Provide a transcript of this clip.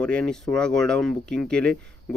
यांनी 16 godown booking केले.